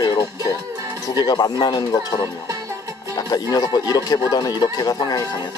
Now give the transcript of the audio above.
이렇게 두 개가 만나는 것처럼요. 아까 이 녀석 이렇게보다는 이렇게가 성향이 강해서.